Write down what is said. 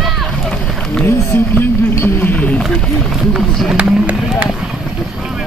Et c'est bien bloqué.